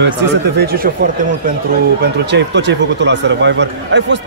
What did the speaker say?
Țin să te felicit și eu foarte mult pentru tot ce ai făcut tu la Survivor. Ai fost